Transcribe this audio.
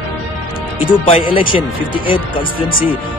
Etu by election 58 constituency.